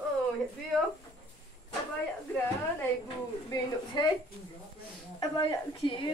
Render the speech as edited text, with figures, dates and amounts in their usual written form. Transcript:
O, hephi ou. Abo yakgra nai bu bini nouh sei. Abo yakkhi.